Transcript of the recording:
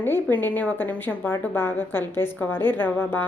పిండిని ఒక నిమిషం పాటు బాగా కలిపేసుకోవాలి. రవ్వ బాగా.